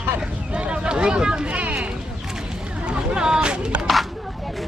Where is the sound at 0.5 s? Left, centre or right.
Right.